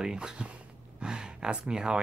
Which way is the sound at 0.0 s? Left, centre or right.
Centre.